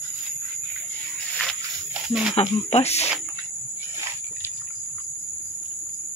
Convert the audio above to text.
Mahampas.